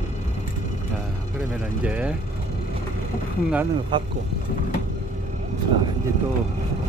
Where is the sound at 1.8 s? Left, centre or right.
Centre.